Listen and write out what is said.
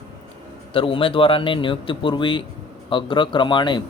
तर उमेदवारांनी नियुक्तीपूर्वी अग्रक्रमाने.